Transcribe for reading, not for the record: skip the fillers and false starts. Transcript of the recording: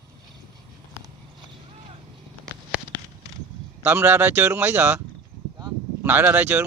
Tâm ra đây chơi lúc mấy giờ? Nãy ra đây chơi.